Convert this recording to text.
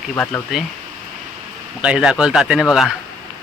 की भात लावते. मग काही दाखवलं तात्याने बघा.